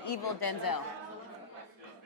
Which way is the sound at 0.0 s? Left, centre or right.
Left.